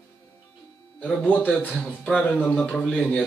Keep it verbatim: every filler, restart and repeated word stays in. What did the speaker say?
Работает в правильном направлении.